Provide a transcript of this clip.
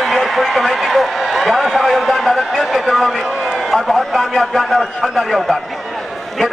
पूरी कमेटी को 1100 का योगदान दादा तीर्थ के चरणों में और बहुत कामयाब, जानदार और शानदार योगदान।